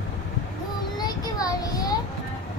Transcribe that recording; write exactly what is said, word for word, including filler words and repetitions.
घूमने के वाली है।